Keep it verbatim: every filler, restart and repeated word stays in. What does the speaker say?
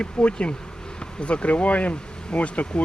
І потім закриваємо ось такою.